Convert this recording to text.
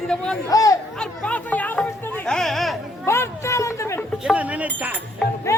பாசை ஆரம்பித்தது. பார்த்தால் அந்த பெண் என்ன நினைத்தார்?